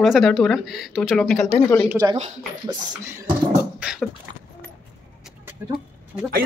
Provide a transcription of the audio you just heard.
थोड़ा सा दर्द हो रहा, तो चलो अब निकलते हैं, नहीं तो लेट हो जाएगा। बस।